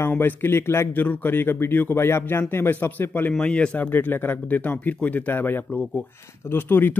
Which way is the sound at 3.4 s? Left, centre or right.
Centre.